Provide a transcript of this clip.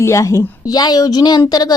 आहे. या योजनेअंतर्गत.